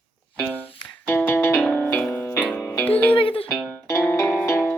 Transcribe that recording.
Dur, dur, dur.